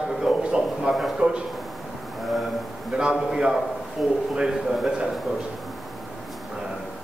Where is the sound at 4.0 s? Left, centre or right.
Centre.